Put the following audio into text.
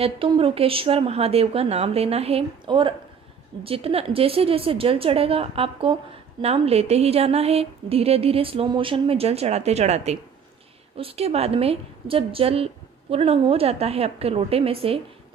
तुम्बरुकेश्वर महादेव का नाम लेना है और जितना जैसे जैसे जल चढ़ेगा आपको नाम लेते ही जाना है, धीरे धीरे स्लो मोशन में जल चढ़ाते चढ़ाते। उसके बाद में जब जल पूर्ण हो जाता है आपके लोटे में से,